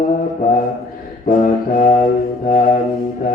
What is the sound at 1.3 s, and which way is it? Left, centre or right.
Mantra, left.